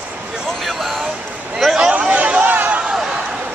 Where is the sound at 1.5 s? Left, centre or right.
Centre.